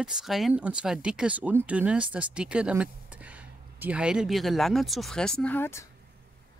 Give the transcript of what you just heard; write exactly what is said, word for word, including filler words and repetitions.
Rein, und zwar dickes und dünnes, das dicke, damit die Heidelbeere lange zu fressen hat.